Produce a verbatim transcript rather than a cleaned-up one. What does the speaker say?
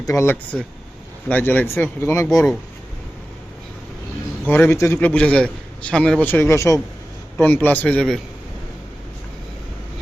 দেখতে ভালো লাগতেছে, লাইট জ্বালাইছে। এটা তো অনেক বড়। ঘরের ভিতরে ঢুকলে বোঝা যায় সামনের বছর এগুলো সব টন প্লাস হয়ে যাবে।